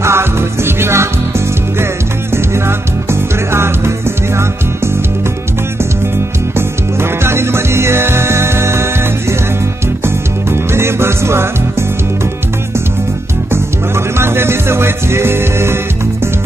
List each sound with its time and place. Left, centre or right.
0.0 s music: right
3.1 s music: right
6.5 s music: right
10.0 s music: right
13.5 s music: right